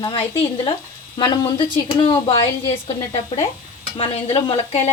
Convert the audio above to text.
అయితే ఇందులో మనం ముందు చికెను బాయిల్ చేసుకునేటప్పుడే మనం ఇందులో ములక్కాయలు.